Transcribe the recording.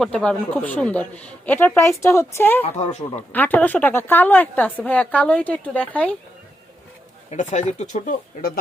করতে পারবেন, খুব সুন্দর। এটার প্রাইসটা হচ্ছে 1800 টাকা। 1800 টাকা। কালো একটা আছে ভাইয়া, কালো এটা একটু দেখাই। এটা সাইজ একটু ছোট, এটা।